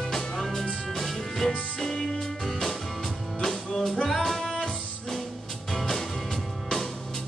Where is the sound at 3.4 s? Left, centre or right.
Centre.